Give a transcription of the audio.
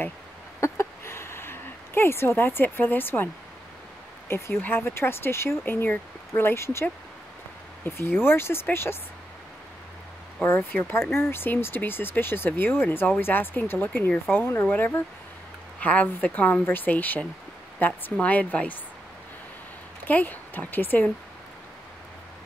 Okay, so that's it for this one. If you have a trust issue in your relationship, if you are suspicious, or if your partner seems to be suspicious of you and is always asking to look in your phone or whatever, have the conversation. That's my advice. Okay, talk to you soon.